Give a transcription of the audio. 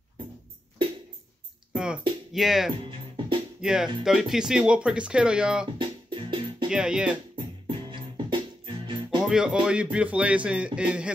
Yeah. Yeah. WPC, Will Perkins Kato, y'all. Yeah, yeah. I hope all you beautiful ladies and